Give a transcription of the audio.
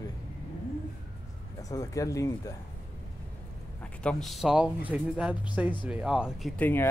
Essa daqui é linda. Aqui tá um sol, não sei nem dá pra vocês verem. Ó, aqui tem.